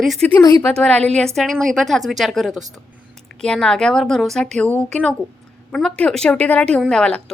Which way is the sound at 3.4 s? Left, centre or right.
Centre.